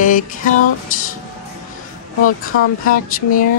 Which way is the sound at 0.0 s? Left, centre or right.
Left.